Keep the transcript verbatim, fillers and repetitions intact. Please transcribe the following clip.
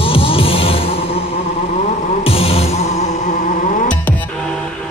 (no speech)